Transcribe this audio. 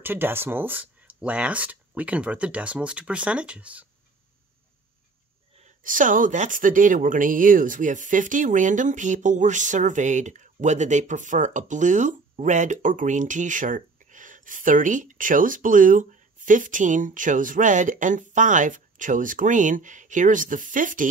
To decimals. Last, we convert the decimals to percentages. So that's the data we're going to use. We have 50 random people were surveyed whether they prefer a blue, red, or green t-shirt. 30 chose blue, 15 chose red, and 5 chose green. Here's the 50.